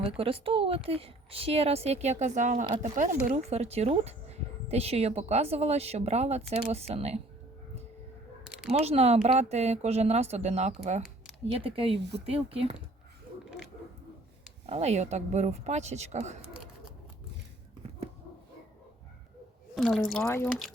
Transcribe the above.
Використовувати ще раз, як я казала, а тепер беру Фертірут, те, що я показувала, що брала це восени. Можна брати кожен раз одинакове. Є таке і в бутилки, але я отак беру в пачечках. Наливаю.